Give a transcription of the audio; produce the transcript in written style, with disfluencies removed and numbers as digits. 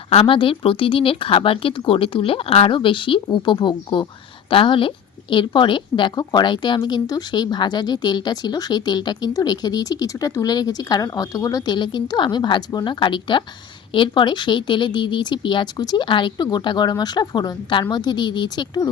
আমাদের প্রতিদিনের খাবারকে করে তুলে আরও বেশি উপভোগ্য। তাহলে এরপরে দেখো কড়াইতে আমি কিন্তু সেই ভাজা যে তেলটা ছিল সেই তেলটা কিন্তু রেখে দিয়েছি, কিছুটা তুলে রেখেছি, কারণ অতগুলো তেলে কিন্তু আমি ভাজবো না কারিটা। এরপরে সেই তেলে দিয়ে দিয়েছি পেঁয়াজ কুচি আর একটু গোটা গরম মশলা ফোড়ন, তার মধ্যে দিয়ে দিয়েছি একটু।